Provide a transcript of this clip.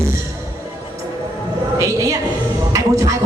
ไอ้เนี่ย ไอ้ผู้ชาย